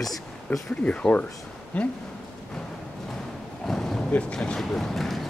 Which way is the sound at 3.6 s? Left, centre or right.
Centre.